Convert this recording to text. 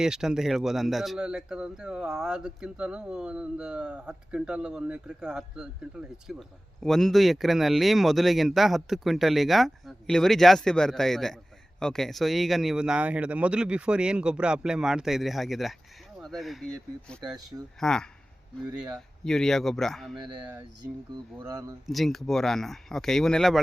ಎಷ್ಟಂತ ಹೇಳ್ಬೋದು ಅಂದಾಜು? ಕ್ವಿಂಟಲ್ ಲೆಕ್ಕದಂತೆ ಅದಕ್ಕಿಂತನೂ ಒಂದು 10 ಕ್ವಿಂಟಲ್, 1 ಎಕರೆಗೆ 10 ಕ್ವಿಂಟಲ್ ಹೆಚ್ಚಿಗೆ ಬರ್ತದೆ. 1 ಎಕರೆನಲ್ಲಿ ಮೊದಲಿಗಿಂತ 10 ಕ್ವಿಂಟಲ್ ಈಗ ಇಳುವರಿ ಜಾಸ್ತಿ ಬರ್ತಾ ಇದೆ. ಓಕೆ, ಸೊ ಈಗ ನೀವು ನಾ ಹೇಳಿದೆ ಮೊದಲು ಬಿಫೋರ್ ಏನು ಗೊಬ್ಬರ ಅಪ್ಲೈ ಮಾಡ್ತಾ ಇದ್ರಿ ಹಾಗಿದ್ರೆ? ನಾವು ಅದೇ DAP, potash, urea. Urea ಗೊಬ್ಬರ. ಆಮೇಲೆ zinc, boron. Zinc, boron, okay, ಇವನ್ನೆಲ್ಲ.